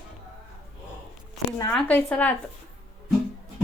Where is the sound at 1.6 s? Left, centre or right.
Centre.